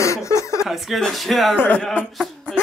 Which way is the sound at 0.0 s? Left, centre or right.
Left.